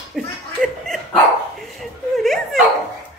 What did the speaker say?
What is it?